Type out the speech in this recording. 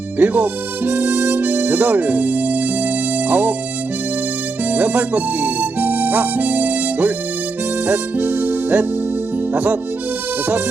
일곱, 여덟, 아홉, 왼팔 뻗기. 하나, 둘, 셋, 넷, 다섯, 여섯.